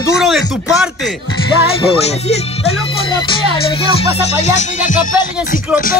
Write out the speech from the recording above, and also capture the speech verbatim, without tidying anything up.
Duro de tu parte. Ya, te voy a decir, el loco rapea, le dijeron pasa para allá, que ya capela en enciclopedia.